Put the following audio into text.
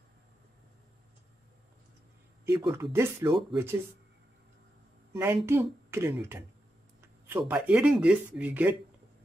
equal to this load, which is 19 kilonewton. So by adding this, we get